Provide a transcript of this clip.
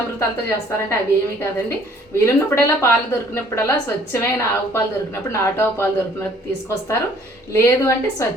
అమృతాలతో చేస్తారంటే అవి ఏమీ కాదండి. వీలున్నప్పుడల్లా పాలు దొరికినప్పుడల్లా స్వచ్ఛమైన ఆవు పాలు దొరికినప్పుడు, నాటు ఆవు పాలు దొరికినప్పుడు తీసుకొస్తారు. లేదు అంటే.